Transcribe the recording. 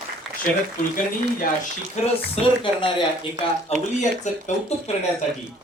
शरद कुलकर्णी या शिखर सर करणाऱ्या एका अवलियाचं कौतुक करण्यासाठी.